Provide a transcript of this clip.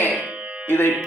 இதை.